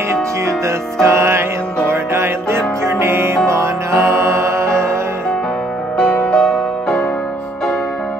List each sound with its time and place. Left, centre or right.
1.0 s music: right
5.9 s music: left
6.4 s music: centre